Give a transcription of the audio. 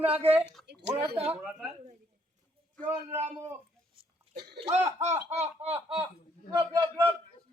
আগে ঘোড়াটা। চল রামু। হা, হা, হা, হা, হা। লোক, লোক, লোক।